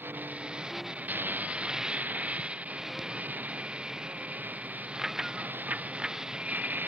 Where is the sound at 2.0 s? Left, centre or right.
Right.